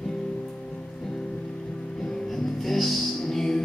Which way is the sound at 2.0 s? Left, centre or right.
Centre.